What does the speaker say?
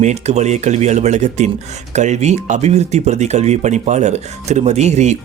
மேற்கு வலய கல்வி அலுவலகத்தின் கல்வி அபிவிருத்தி பிரதி கல்வி பணிப்பாளர் திருமதி ரி.